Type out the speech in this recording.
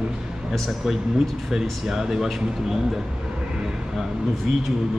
Essa cor é muito diferenciada, eu acho muito linda, né? No vídeo,